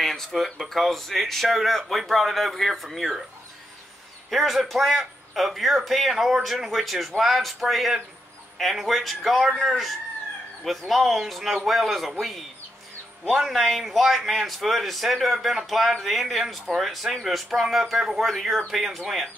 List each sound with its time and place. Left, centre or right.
0.0 s a man's voice: centre
4.3 s a man's voice: centre
13.4 s a man's voice: centre